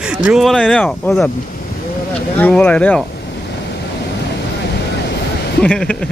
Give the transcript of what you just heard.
อยู่บ่ได้แล้วว่าซั่น อยู่บ่ได้แล้ว